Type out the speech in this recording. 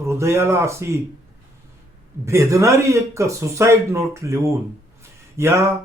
हृदयाला अशी भेदणारी एक सुसाईड नोट लिहून या.